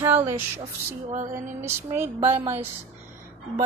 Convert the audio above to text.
Chalice of Seaoil, and it is made by.